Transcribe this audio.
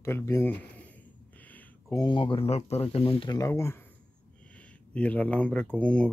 Bien con un overlock para que no entre el agua y el alambre con un